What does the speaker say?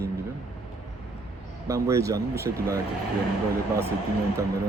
Gibi. Ben bu heyecanımı bu şekilde ayakta tutuyorum. Böyle bahsettiğim yöntemleri.